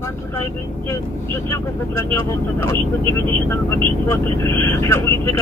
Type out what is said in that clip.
Pan tutaj będzie przesyłką pobraniową, to za 890 chyba 3 zł na ulicy.